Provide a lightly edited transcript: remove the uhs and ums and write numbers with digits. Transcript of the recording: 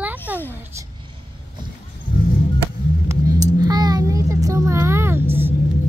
Much. Hi, I need to do my hands.